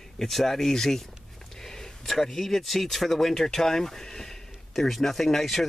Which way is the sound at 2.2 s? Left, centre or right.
Centre.